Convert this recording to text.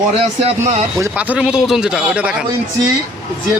পরে আছে আপনার ওই যে পাথরের মতো ওজন যেটা, ওইটা দেখান। 12 ইঞ্চি যে।